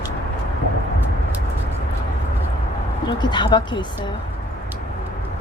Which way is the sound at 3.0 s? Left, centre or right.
Centre.